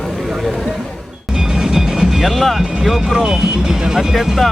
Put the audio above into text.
ಎಲ್ಲ ಯುವಕರು ಅತ್ಯಂತ.